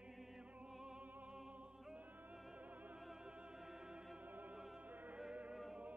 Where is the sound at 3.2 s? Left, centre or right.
Right.